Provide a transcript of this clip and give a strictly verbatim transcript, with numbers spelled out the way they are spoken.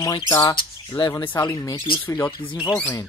Mãe tá levando esse alimento e os filhotes desenvolvendo.